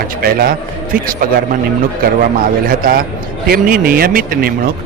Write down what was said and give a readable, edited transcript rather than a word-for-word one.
પહેલાં ફિક્સ પગારમાં નિમણૂક કરવામાં આવેલ હતા, તેમની નિયમિત નિમણૂક.